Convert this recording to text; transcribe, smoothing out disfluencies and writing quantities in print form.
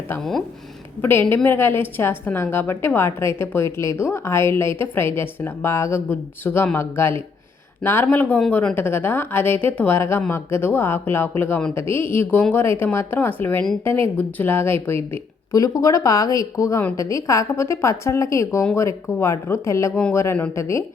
పెడతాము. ఇప్పుడు ఎండుమిరగాయలు వేసి చేస్తున్నాం కాబట్టి వాటర్ అయితే పోయట్లేదు, ఆయిల్లో అయితే ఫ్రై చేస్తున్నా. బాగా గుజ్జుగా మగ్గాలి. నార్మల్ గోంగూర ఉంటుంది కదా, అదైతే త్వరగా మగ్గదు, ఆకులు ఆకులుగా ఉంటుంది. ఈ గోంగూర అయితే మాత్రం అసలు వెంటనే గుజ్జులాగా అయిపోయిద్ది. పులుపు కూడా బాగా ఎక్కువగా ఉంటుంది. కాకపోతే పచ్చళ్ళకి ఈ గోంగూర ఎక్కువ వాడరు, తెల్ల గోంగూర అని ఉంటుంది.